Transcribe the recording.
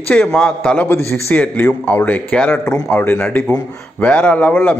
நிச்சயமாக தளபதி 68லையும் அவருடைய கேரக்டரும் அவருடைய நடிப்பும் வேற லெவலில்.